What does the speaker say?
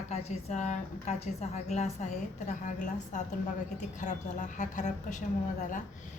काचेचा हा ग्लास आहे. तर हा ग्लास आतून बघा किती खराब झाला. हा खराब कशामुळं झाला?